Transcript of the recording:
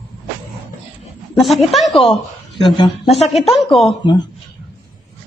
Nasakitan ko. Sakitan ka? Nasakitan ko. Ha?